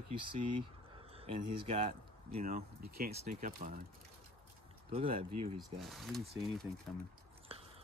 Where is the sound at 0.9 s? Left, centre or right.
Centre.